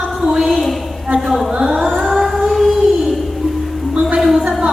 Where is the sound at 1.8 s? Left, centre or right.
Centre.